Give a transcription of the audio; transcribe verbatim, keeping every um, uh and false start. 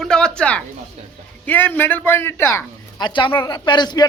কোনটা বাচ্চা? এই মাঝখানেরটা। এই মেডেল পয়েন্টটা। আচ্ছা, আমরা প্যারিস।